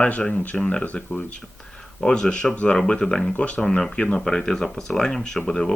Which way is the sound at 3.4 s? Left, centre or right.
Left.